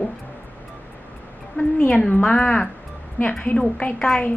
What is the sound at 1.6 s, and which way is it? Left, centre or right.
A woman's voice, left.